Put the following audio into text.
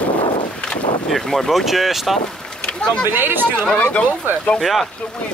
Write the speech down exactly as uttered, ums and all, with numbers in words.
Hier een mooi bootje staan. Je kan beneden sturen, maar ook boven. Ja.